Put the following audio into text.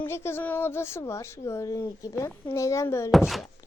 Örümcek kızın odası var gördüğünüz gibi. Neden böyle bir şey yaptım?